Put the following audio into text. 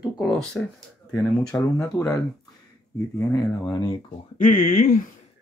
Tu closet tiene mucha luz natural y tiene el abanico. Y